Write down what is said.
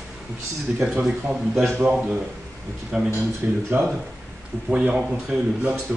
Donc ici, c'est des captures d'écran du dashboard qui permet d'industrialiser le cloud. Vous pourriez rencontrer le block.